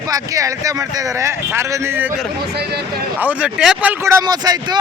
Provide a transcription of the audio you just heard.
ಹಾಕಿ ಅಳತೆ ಮಾಡ್ತಾ ಇದ್ದಾರೆ ಸಾರ್ವಜನಿಕರು. ಹೌದು, ಟೇಪಲ್ಲಿ ಕೂಡ ಮೋಸ ಇತ್ತು.